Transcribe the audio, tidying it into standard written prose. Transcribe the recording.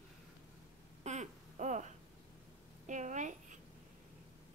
Oh, you're right.